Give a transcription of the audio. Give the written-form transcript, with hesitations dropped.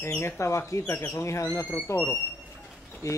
En esta vaquita que son hijas de nuestro toro. Y